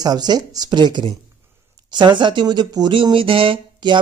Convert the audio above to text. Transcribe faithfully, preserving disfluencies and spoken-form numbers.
हिसाब से स्प्रे करें। किसान साथियों, मुझे पूरी उम्मीद है कि आप।